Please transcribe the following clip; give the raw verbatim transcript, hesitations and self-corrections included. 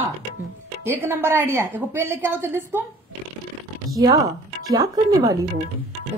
एक number idea, एगो pen लेके आओ जल्दी से तुम। क्या क्या करने वाली हो?